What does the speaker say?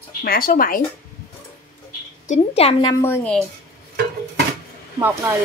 Mã số 7, 950.000. Một nồi.